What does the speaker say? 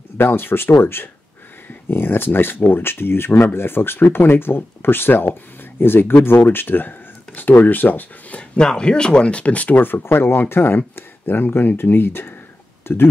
Balance for storage. And that's a nice voltage to use. Remember that, folks. 3.8 volt per cell is a good voltage to store your cells. Now, here's one that's been stored for quite a long time that I'm going to need to do.